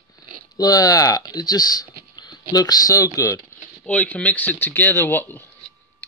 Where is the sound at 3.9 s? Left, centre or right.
Centre.